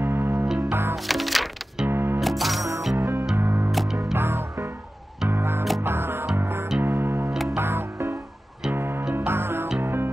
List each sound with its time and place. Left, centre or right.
0.0 s music: right
0.9 s music: centre
1.9 s music: right
2.1 s music: centre
3.0 s music: right
3.7 s music: centre
4.0 s music: right